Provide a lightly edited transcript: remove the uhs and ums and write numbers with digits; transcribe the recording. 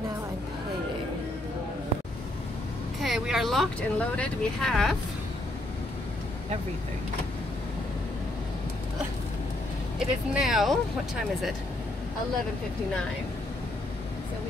Now I'm paying. Okay, we are locked and loaded. We have everything. It is now, what time is it? 11:59. So we